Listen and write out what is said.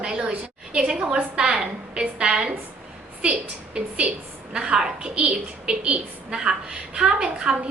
ได้เลยอย่างเช่นคำว่า stand เป็น stands sit เป็น sits นะคะ eat เป็น eats นะคะ ถ้าเป็นคำที่